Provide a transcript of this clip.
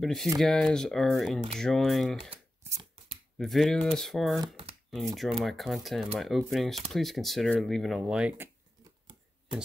But if you guys are enjoying the video thus far and you enjoy my content and my openings, please consider leaving a like and